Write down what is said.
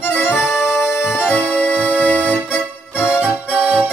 (no speech)